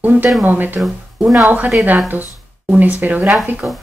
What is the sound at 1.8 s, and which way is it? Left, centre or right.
A woman's voice, right.